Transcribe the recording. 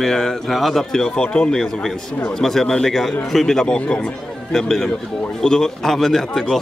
Med den här adaptiva farthållningen som finns. Så man säger att man vill lägga 7 bilar bakom den bilen. Och då använder jag inte.